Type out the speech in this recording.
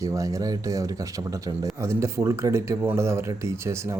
ഭയങ്കരമായിട്ട് അവർ കഷ്ടപ്പെട്ടിട്ടുണ്ട്. അതിന്റെ full credit പോകേണ്ടത് അവരുടെ ടീച്ചേഴ്സിന്.